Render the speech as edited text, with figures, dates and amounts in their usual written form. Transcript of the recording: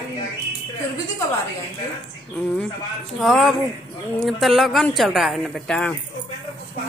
फिर भी कब आ रही है? अब तो लगन चल रहा है ना बेटा।